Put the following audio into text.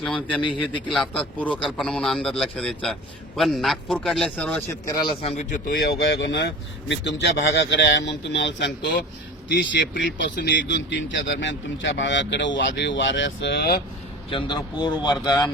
असल्यामुळे त्यांनी हे देखील आताच पूर्वकल्पना म्हणून अंदाज लक्षात द्यायचा. पण नागपूरकडल्या सर्व शेतकऱ्याला सांगू इच्छितो, योगायोगानं मी तुमच्या भागाकडे आहे म्हणून तुम्हाला सांगतो, 30 एप्रिल पासून 1, 2, 3च्या दरम्यान तुमच्या भागाकडे वादळी वाऱ्यासह चंद्रपूर, वर्धा.